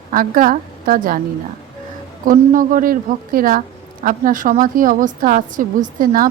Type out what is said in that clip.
আজ্ঞা, তা জানি না। কোন্নগরের ভক্তেরা আপনার সমাধি অবস্থা আসছে বুঝতে না।